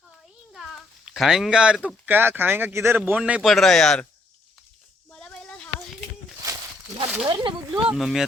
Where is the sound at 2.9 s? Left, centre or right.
Right.